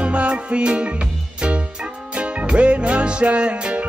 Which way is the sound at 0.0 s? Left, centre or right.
Right.